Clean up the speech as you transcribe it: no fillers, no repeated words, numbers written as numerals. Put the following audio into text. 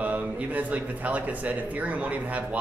Even as like Vitalik has said, Ethereum won't even have